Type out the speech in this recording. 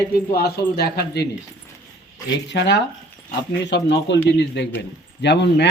কিন্তু আসল দেখার জিনিস। এছাড়া আপনি সব নকল জিনিস দেখবেন, যেমন।